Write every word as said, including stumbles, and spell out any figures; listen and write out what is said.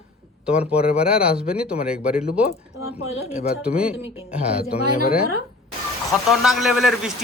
তোমার পরের বারে আর আসবে নি, তোমার একবারই লুবো। এবার তুমি, হ্যাঁ, তুমি এবারে খতরনাক লেভেলের বৃষ্টি।